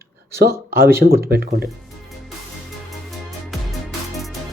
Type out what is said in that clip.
So ఆ విషయం గుర్తుపెట్టుకోండి.